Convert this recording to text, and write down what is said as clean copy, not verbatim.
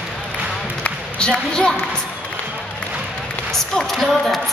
Ramirent. Sportbladet.